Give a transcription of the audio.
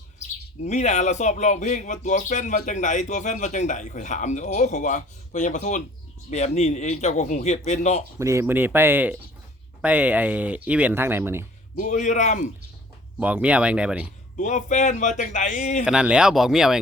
มีหน้าละสอบร้องเพลงว่าตั๋วแฟนว่าจังได ตั๋วแฟนว่าจังได ข่อยถาม โอ้ ข่อยว่า พ่อใหญ่ประโทนแบบนี้เอง เจ้าก็ฮู้เฮ็ดเป็นเนาะ มื้อนี้ไปไอ้อีเวนต์ทางไหนมื้อนี้ บุรีรัมย์ บอกเมียว่าจั่งใดบัดนี้ ตั๋วแฟนว่าจังได ก็นั่นแหล้ว บอกเมียว่า